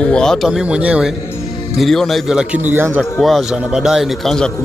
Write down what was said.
Hata mimi mwenyewe niliona hivyo, lakini nilianza kuwaza na baadaye nikaanza.